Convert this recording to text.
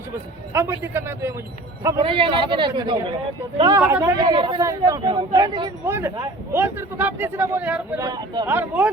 थांबत करणार तुझ्या म्हणजे. थांब. 10,000 बोल बोल तर तू कापतेस ना, बोल यार. अरे बोल.